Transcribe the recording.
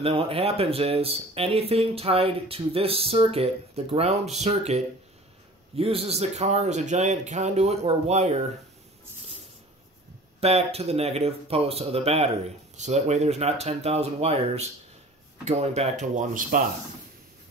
And then what happens is anything tied to this circuit, the ground circuit, uses the car as a giant conduit or wire back to the negative post of the battery. So that way there's not 10,000 wires going back to one spot.